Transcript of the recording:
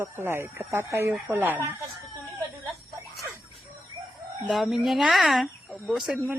Suklay. Katatayo ko lang. Dami niya na. Ubusin mo.